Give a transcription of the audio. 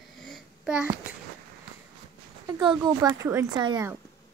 Back. I gotta go back to Inside Out.